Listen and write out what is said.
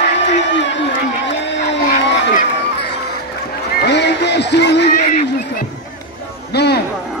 On va se régaler juste. Non.